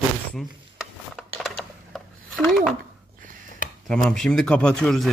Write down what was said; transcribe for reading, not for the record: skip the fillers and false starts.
Olsun. Su yok. Tamam, şimdi kapatıyoruz.